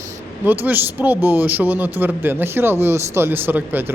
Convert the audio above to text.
Ну от ви ж спробували, що воно тверде. Нахіра ви сталі 45?